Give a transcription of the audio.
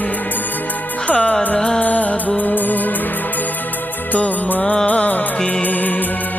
হারাবো তোমাকে।